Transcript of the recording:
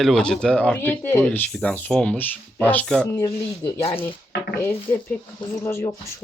Helvacı da artık bu ilişkiden soğumuş, Biraz başka sinirliydi. Yani evde pek huzurları yokmuş.